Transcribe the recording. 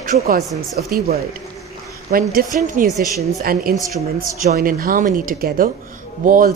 Microcosms of the world. When different musicians and instruments join in harmony together, walls